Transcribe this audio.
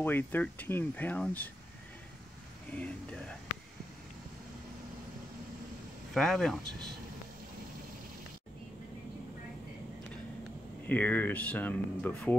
Weighed 13 pounds and 5 ounces. Here's some before.